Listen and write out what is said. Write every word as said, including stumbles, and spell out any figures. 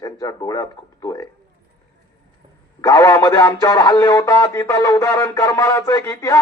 त्यांच्या डोळ्यात खुपतोय. गावामध्ये आमच्यावर हल्ले होतात. इथलं उदाहरण करमाळ्याचं एक इतिहास.